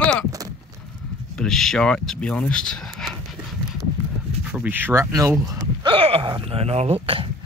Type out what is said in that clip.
Bit of shite, to be honest. Probably shrapnel. No, look.